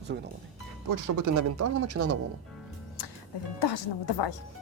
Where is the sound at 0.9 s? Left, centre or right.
Right.